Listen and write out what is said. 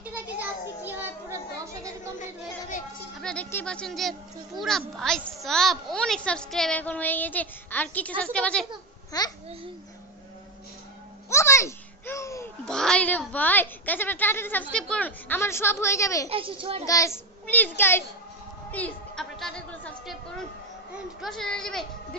দেখি যে আজকে কি হয়, পুরো 10,000 কমপ্লিট হয়ে যাবে। আপনারা দেখতেই পাচ্ছেন যে পুরো ভাই সাব অনেক সাবস্ক্রাইব এখন হয়ে গেছে, আর কিছু সাবস্ক্রাইব আছে। হ্যাঁ, ও ভাই ভাই রে ভাই, গাইস আপনারা তাড়াতাড়ি সাবস্ক্রাইব করুন, আমার সব হয়ে যাবে। Guys please, guys please আপনারা তাড়াতাড়ি করে সাবস্ক্রাইব করুন, 10,000 যাবে।